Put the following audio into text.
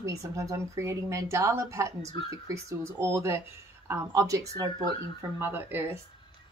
Me. Sometimes I'm creating mandala patterns with the crystals or the objects that I've brought in from Mother Earth.